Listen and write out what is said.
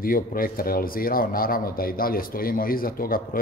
Dio projekta realizirao, naravno da i dalje stojimo iza toga projekta.